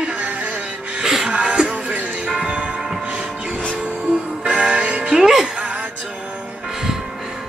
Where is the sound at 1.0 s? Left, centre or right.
Centre.